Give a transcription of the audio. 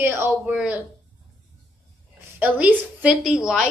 Get over at least 50 likes.